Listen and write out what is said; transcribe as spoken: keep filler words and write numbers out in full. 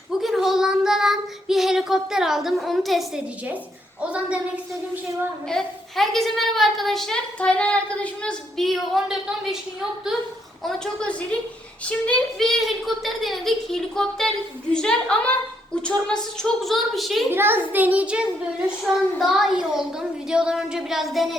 Bugün Hollanda'dan bir helikopter aldım. Onu test edeceğiz. Ozan, demek istediğim şey var mı? Evet, herkese merhaba arkadaşlar. Taylan arkadaşımız bir on dört on beş gün yoktu. Onu çok özledik. Şimdi bir helikopter denedik. Helikopter güzel ama uçurması çok zor bir şey. Biraz deneyeceğiz böyle. Şu an daha iyi oldum. Videodan önce biraz denedim.